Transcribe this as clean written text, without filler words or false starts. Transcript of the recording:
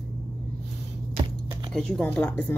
Because you're going to block this.